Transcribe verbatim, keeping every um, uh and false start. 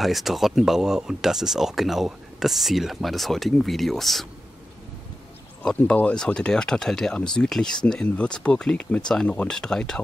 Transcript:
Heißt Rottenbauer und das ist auch genau das Ziel meines heutigen Videos. Rottenbauer ist heute der Stadtteil, der am südlichsten in Würzburg liegt, mit seinen rund dreitausend.